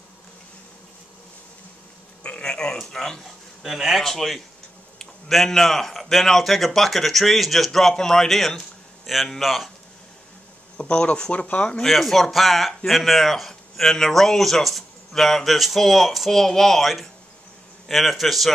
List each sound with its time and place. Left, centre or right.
2.2 s speech: left
3.6 s speech: centre
10.8 s speech: left
11.8 s speech: centre